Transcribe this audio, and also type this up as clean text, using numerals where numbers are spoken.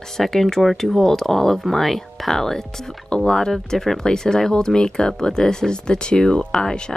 Second drawer to hold all of my palettes. A lot of different places I hold makeup, but this is the two eyeshadow.